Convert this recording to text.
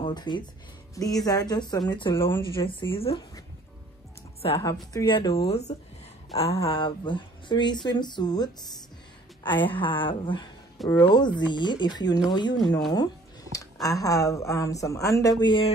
Outfits. These are just some little lounge dresses. So I have three of those. I have three swimsuits. I have Rosie, if you know, you know. I have some underwear.